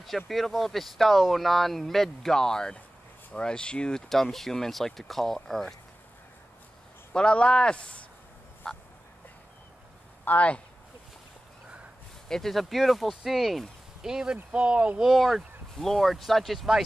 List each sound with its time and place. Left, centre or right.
0.0 s speech: centre
7.2 s speech: centre
8.6 s speech: centre
10.2 s speech: left
12.3 s speech: centre
15.0 s speech: centre